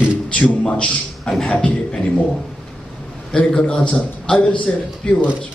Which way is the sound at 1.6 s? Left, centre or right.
Centre.